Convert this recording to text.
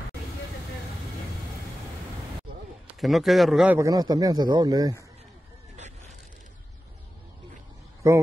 Que no quede arrugado para que no también se doble. ¿Cómo?